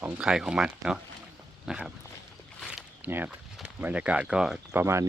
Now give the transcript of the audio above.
ของใครของมันเนาะ นะครับ นี่ครับบรรยากาศก็ประมาณ